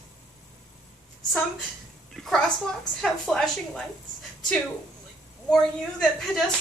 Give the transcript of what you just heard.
Some crosswalks have flashing lights to warn you that pedestrians.